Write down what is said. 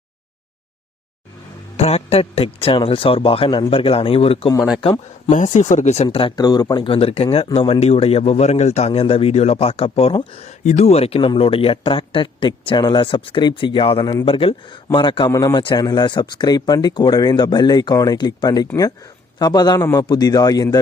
Tractor tech channel சார்பாக நண்பர்கள் அனைவருக்கும் வணக்கம். Massey Ferguson tractor விற்பனைக்கு வந்திருக்குங்க. இந்த வண்டியுடைய விவரங்கள் தாங்க இந்த வீடியோவில் பார்க்க போகிறோம். இது வரைக்கும் நம்மளுடைய டிராக்டர் டெக் சேனலை சப்ஸ்கிரைப் செய்யாத நண்பர்கள் மறக்காமல் நம்ம சேனலை சப்ஸ்கிரைப் பண்ணி கூடவே இந்த பெல் ஐக்கானை கிளிக் பண்ணிக்கங்க. அப்போ தான் நம்ம புதிதாக எந்த